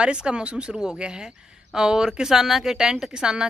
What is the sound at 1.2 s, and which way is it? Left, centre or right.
Speech, right.